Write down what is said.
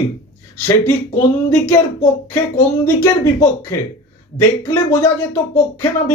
সেটি কোন দিকের পক্ষে কোন দিকের বিপক্ষে দেখলে বোঝা যেত পক্ষে না।